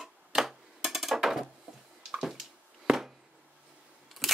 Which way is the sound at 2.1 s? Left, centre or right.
Centre.